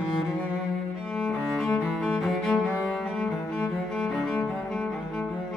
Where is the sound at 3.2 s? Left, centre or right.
Centre.